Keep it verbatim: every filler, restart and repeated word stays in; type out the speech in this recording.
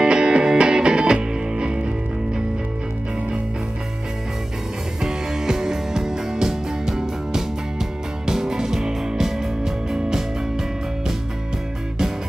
(no speech)